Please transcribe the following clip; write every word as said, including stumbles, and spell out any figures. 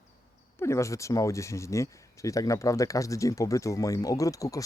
Ponieważ wytrzymało dziesięć dni, czyli tak naprawdę każdy dzień pobytu w moim ogródku kosztował.